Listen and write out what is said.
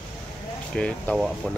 Okey, tawa pun.